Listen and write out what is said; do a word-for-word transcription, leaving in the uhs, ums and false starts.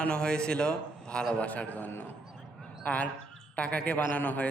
বানানো হয়েছিল ভালোবাসার জন্য, আর টাকাকে বানানো হয়েছিল।